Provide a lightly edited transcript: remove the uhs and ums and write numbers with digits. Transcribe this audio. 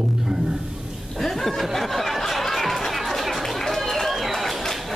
Old timer.